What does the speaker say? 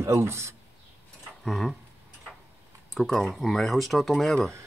Haus. Mhm. Guck an, und mei Haus steht daneben.